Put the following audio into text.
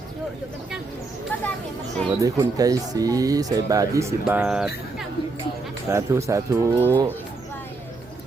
สวัสดีคุณไกรศรีใส่บาท20 บาท สาธุ สาธุ